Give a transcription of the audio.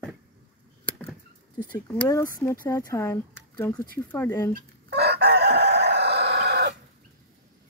Just take little snips at a time. Don't go too far in.